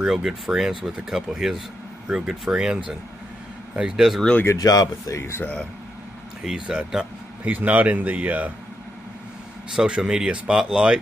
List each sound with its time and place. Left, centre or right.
0.0 s speech: centre
4.6 s speech: left
6.4 s speech: centre
9.8 s speech: centre